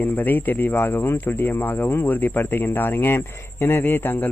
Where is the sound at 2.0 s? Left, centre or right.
Left.